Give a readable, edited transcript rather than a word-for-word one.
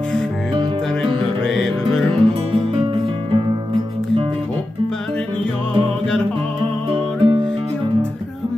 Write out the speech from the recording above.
Skymtar en räv över mon. Det hoppar en jagad har. Jag.